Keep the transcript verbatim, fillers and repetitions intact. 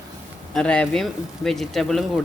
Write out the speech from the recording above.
റവയും വെജിറ്റബിളും കൂടി.